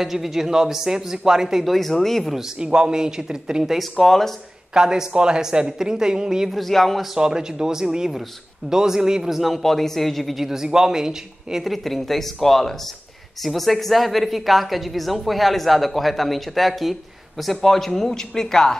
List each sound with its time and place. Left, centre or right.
0.0 s speech: centre
1.7 s speech: centre
2.6 s speech: right
3.9 s a man's voice: centre
4.7 s speech: centre
6.5 s speech: centre
7.2 s speech: centre
9.4 s speech: centre
10.4 s speech: centre
11.6 s a man's voice: centre